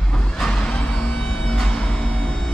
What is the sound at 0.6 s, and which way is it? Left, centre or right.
Music, left.